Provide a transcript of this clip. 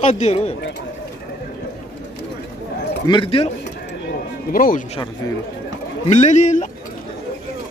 ديالو المرق ديالو البروج مشرفين من الليلي لا.